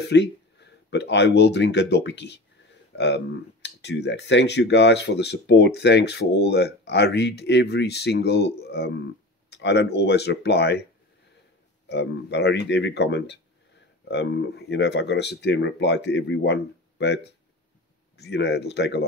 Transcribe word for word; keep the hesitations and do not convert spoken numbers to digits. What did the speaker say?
But I will drink a doppietjie um, to that. Thanks, you guys, for the support. Thanks for all the. I read every single. Um, I don't always reply, um, but I read every comment. Um, you know, if I got to sit there and reply to everyone, but you know, it'll take a lot.